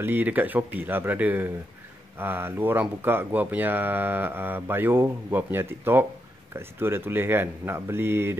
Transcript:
Beli dekat Shopee lah, brother. Lu orang buka gua punya bio, gua punya TikTok. Kat situ ada tulis kan, nak beli.